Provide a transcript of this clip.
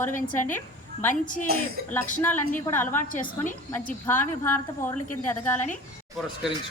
గౌరవించండి. మంచి లక్షణాలన్నీ కూడా అలవాటు చేసుకుని మంచి భావి భారత పౌరుల కింద ఎదగాలని. పురస్కరించు.